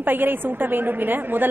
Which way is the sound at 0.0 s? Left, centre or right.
Right.